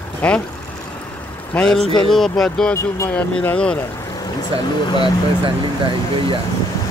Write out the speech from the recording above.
¿Ah? Mándale un saludo para todas sus admiradoras. Un saludo para todas esas lindas y bellas.